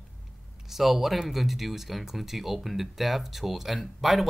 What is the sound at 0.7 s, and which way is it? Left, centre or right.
Speech, centre.